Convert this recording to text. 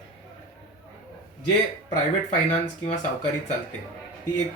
जे private finance किंवा सावकारी चालते ती एक.